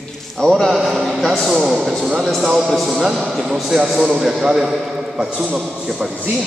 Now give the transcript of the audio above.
Ahora, en mi caso personal, he estado presionando que no sea solo de acá de Patzún que aparecía.